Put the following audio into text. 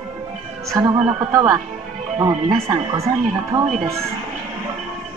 その後のことはもう皆さんご存知の通りです。